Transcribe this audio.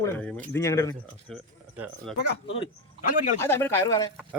ഇത് ഞങ്ങളുടെ. കയറ് വേറെ.